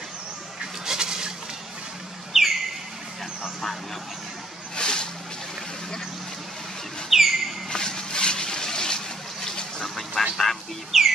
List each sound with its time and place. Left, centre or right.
0.8 s goat: centre
2.3 s bird: centre
4.7 s a sound: centre
7.1 s bird: centre
7.7 s water: centre
10.3 s music: centre
10.9 s music: centre